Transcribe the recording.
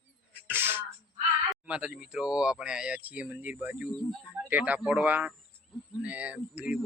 માતાજી મિત્રો, આપણે આવ્યા છીએ મંદિર બાજુ ટેટા ફોડવા અને બીડી.